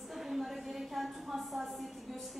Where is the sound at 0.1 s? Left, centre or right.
Centre.